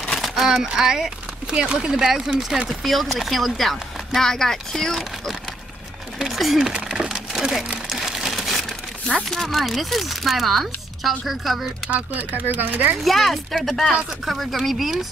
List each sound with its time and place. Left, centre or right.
0.2 s speech: centre
2.8 s speech: centre
6.1 s a sound: centre
6.7 s splinter: centre
7.9 s crumpling: centre
9.3 s speech: centre
11.9 s speech: right
13.0 s speech: centre